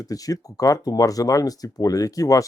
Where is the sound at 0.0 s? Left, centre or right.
Left.